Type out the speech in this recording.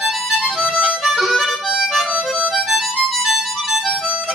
(no speech)